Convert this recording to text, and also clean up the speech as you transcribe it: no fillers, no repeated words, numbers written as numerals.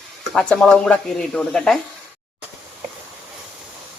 പച്ചമുളകും കൂടെ കീറിയിട്ട് കൊടുക്കട്ടെ.